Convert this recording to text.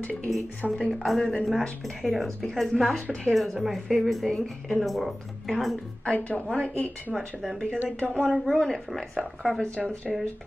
To eat something other than mashed potatoes, because mashed potatoes are my favorite thing in the world, and I don't want to eat too much of them because I don't want to ruin it for myself. Crawford's downstairs.